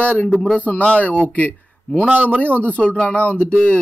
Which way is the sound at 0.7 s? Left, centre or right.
Left.